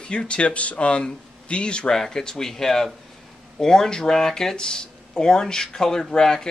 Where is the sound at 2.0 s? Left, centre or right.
Centre.